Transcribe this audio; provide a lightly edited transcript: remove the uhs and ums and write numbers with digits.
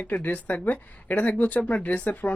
একটা ড্রেস থাকবে। এটা থাকবে হচ্ছে আপনার ড্রেসের ফ্রন্ট।